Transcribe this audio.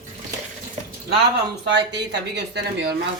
Lavabo müsait değil tabi, gösteremiyorum.